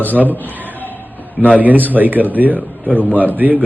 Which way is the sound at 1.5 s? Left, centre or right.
Right.